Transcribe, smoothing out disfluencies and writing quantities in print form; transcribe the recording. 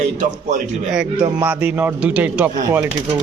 এই টপ কোয়ালিটির। একদম মাদি নর দুইটাই টপ কোয়ালিটি।